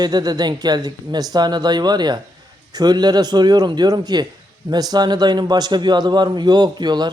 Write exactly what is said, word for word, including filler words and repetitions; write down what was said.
Şeyde de denk geldik. Mestane dayı var ya. Köylülere soruyorum, diyorum ki Mestane dayının başka bir adı var mı? Yok diyorlar.